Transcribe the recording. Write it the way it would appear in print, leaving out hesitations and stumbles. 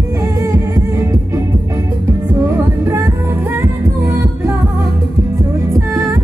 ส่วนเราแค่ตัวปลอมสุดท้าย